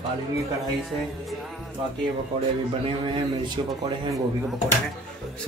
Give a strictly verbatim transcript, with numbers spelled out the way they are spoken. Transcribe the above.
निकालेंगे कढ़ाई से। बाकी ये पकौड़े अभी बने हुए हैं, मिर्ची के पकौड़े हैं, गोभी के पकौड़े हैं।